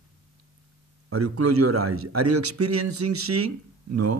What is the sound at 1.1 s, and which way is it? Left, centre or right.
A man's voice, right.